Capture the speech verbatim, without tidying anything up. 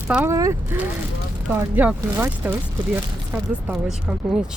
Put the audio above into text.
Ставили. Так, дякую, бачите, ось кур'єрська доставочка.